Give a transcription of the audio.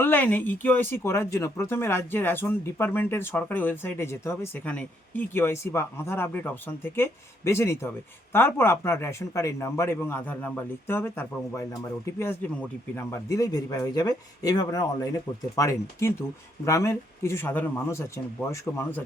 অনলাইনে ইকেওয়াইসি করার জন্য প্রথমে রাজ্যের রেশন ডিপার্টমেন্টের সরকারি ওয়েবসাইটে যেতে হবে। সেখানে ইকেওয়াইসি বা আধার আপডেট অপশন থেকে বেছে নিতে হবে। তারপর আপনার রেশন কার্ডের নাম্বার এবং আধার নাম্বার লিখতে হবে। তারপর mobile number OTP আসবে এবং ওটিপি নাম্বার দিলেই ভেরিফাই হয়ে যাবে। এইভাবে আপনারা অনলাইনে করতে পারেন। কিন্তু গ্রামের কিছু সাধারণ মানুষ আছেন, বয়স্ক মানুষ।